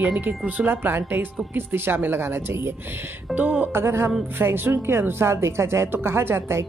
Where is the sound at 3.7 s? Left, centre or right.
Right.